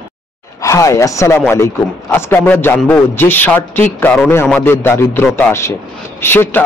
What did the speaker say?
High, আসসালামু আলাইকুম। আজকে আমরা জানবো যে 7টি কারণে আমাদের দারিদ্রতা আসে। সেটা।